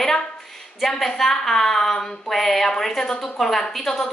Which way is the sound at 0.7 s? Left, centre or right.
Centre.